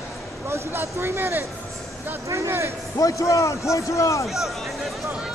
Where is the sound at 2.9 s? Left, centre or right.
Left.